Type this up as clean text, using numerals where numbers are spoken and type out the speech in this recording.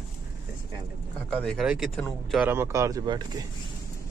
काका देख रहा है कितने नु जा रहा मैं कार च बैठ के।